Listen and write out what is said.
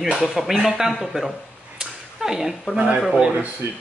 Y todo eso. A mí no tanto, pero está bien, por mí no hay problema. Pobrecito.